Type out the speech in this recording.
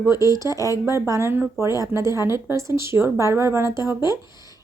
এইটা একবার বানানোর পরে আপনাদের 100% শিওর বারবার বানাতে হবে।